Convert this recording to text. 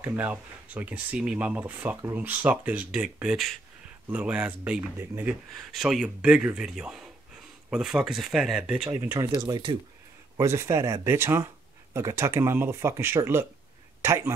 Mouth so you can see me in my motherfucking room. Suck this dick, bitch. Little ass baby dick, nigga. Show you a bigger video. Where the fuck is the fat at, bitch? I'll even turn it this way too. Where's the fat at, bitch, huh? Look, I tuck in my motherfucking shirt. Look. Tight my